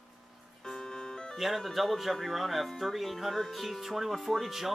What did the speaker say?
The end of the Double Jeopardy round, I have 3,800, Keith 2140, Joe.